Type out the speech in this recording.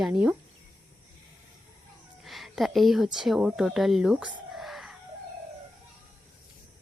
জানিও। তা এই হচ্ছে ওর টোটাল লুকস।